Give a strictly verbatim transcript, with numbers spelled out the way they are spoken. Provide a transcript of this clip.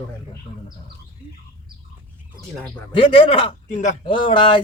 দিন দেন বেড়া। তিনটা। ও বেড়া।